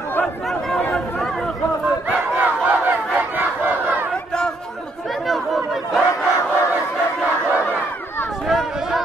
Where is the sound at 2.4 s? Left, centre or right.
Right.